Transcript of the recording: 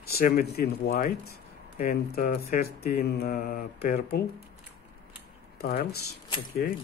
17 white and 13 purple tiles. Okay.